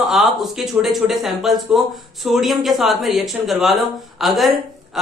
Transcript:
आप उसके छोटे छोटे सैंपल्स को सोडियम के साथ में रिएक्शन करवा लो। अगर